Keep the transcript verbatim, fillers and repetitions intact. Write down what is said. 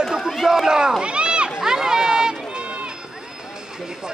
Coupe-jambe là. Allez.